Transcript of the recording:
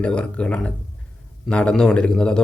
വർക്കുകളാണ് നടന്നുകൊണ്ടിരിക്കുന്നത്.